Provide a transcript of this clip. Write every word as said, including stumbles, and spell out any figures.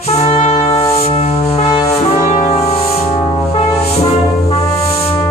(no speech)